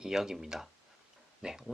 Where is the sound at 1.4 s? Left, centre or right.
Centre.